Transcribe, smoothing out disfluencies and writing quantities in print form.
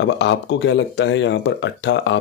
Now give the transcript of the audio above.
अब आपको क्या लगता है यहाँ पर अट्ठा आप